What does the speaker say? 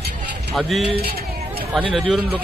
आधी पाणी नदीवरून लोक.